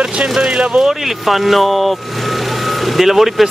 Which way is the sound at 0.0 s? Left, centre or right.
Right.